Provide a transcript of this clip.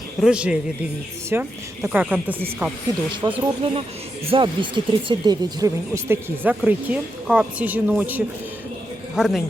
Рожеві, дивіться, така як антислизька підошва зроблена. За 239 гривень ось такі закриті капці жіночі. Гарненькі.